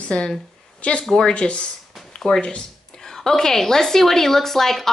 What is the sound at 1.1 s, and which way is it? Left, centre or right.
A woman's voice, centre.